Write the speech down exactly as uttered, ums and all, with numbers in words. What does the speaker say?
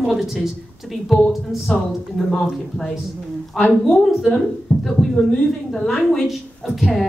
Commodities to be bought and sold in the marketplace. I warned them that we were moving the language of care.